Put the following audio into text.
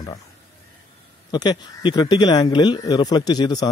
Okay, ഈ critical ആംഗിളിൽ reflect ചെയ്ത.